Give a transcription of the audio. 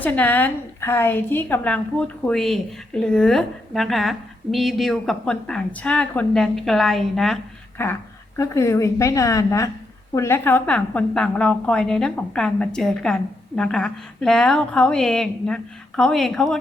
ฉะนั้นใครที่กำลังพูดคุยหรือนะคะมีดีลกับคนต่างชาติคนแดนไกลนะค่ะก็คืออีกไม่นานนะคุณและเขาต่างคนต่างรอคอยในเรื่องของการมาเจอกันนะคะ แล้วเขาเองนะเขาเองเขาก็